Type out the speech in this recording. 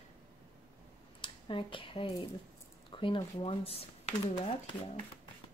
Okay, the Queen of Wands flew out here.